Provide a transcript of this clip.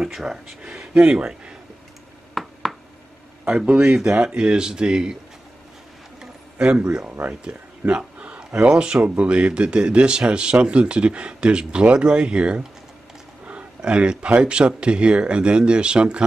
Tracts. Anyway, I believe that is the embryo right there. Now, I also believe that this has something to do, there's blood right here, and it pipes up to here, and then there's some kind